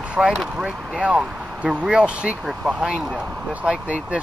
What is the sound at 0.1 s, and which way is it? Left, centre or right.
Speech, centre.